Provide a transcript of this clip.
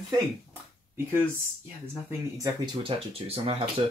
Thing. Because, yeah, there's nothing exactly to attach it to, so I'm going to have to